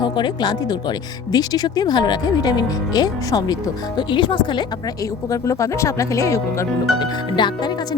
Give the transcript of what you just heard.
করে, ক্লান্তি দূর করে, দৃষ্টিশক্তি ভালো রাখে, ভিটামিন এ সমৃদ্ধ। তো ইলিশ মাছ খেলে আপনারা এই উপকারগুলো পাবেন, শাপলা খেলে এই উপকারগুলো পাবেন। ডাক্তারের কাছে।